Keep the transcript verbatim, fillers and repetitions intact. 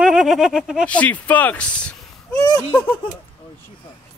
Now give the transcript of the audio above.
She fucks. He, oh, she fucks.